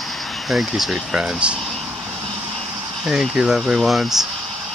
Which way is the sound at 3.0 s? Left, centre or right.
Centre.